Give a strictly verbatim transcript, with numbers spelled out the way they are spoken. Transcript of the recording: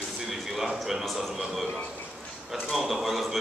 წინ იხილა ჩვენმა საზოგადოებამ. რა თქმა უნდა, ყველას.